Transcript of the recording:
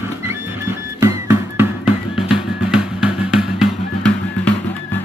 (no speech)